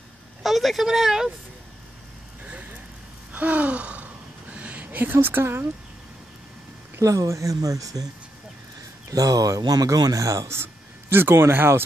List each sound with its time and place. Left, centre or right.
0.4 s speech: centre
3.3 s gasp: right
7.0 s speech: right
9.1 s speech: right
10.6 s speech: right